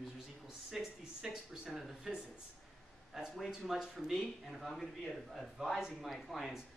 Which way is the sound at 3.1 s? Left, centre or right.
Centre.